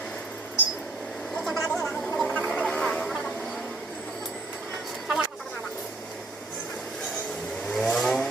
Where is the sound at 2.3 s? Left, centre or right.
Centre.